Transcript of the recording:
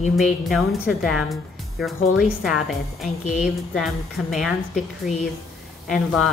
You made known to them your holy Sabbath and gave them commands, decrees, and laws.